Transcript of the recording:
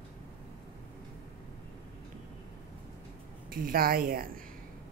Lion.